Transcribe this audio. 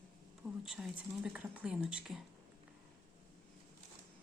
Получається, ніби краплиночки.